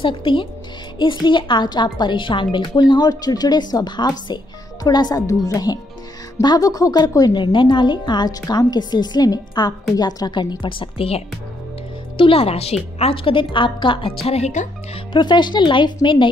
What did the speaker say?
सकती हैं, इसलिए आज आप परेशान बिल्कुल ना हो और चिड़चिड़े स्वभाव से थोड़ा सा दूर रहें। भावुक होकर कोई निर्णय ना लें। आज काम के सिलसिले में आपको यात्रा करनी पड़ सकती है। तुला राशि, आज का दिन आपका अच्छा रहेगा। प्रोफेशनल लाइफ में नए